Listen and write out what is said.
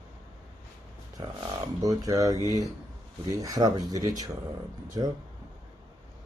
전부 저기 우리 할아버지들이 전부.